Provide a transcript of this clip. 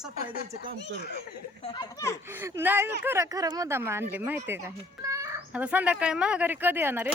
सफाई द्यायचं काम कर. नाही, मी खरं खरं मुद्दाम आणले, माहितीये का हे? आता संध्याकाळी महागारी कधी येणार आहे?